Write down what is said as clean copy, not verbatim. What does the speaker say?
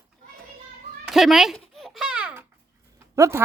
ใช่ไหม รถไถ